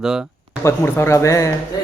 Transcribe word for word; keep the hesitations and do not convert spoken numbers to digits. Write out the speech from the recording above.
ಇಪ್ಪತ್ತ್ಮೂರು ಸಾವಿರ ಅವೇ.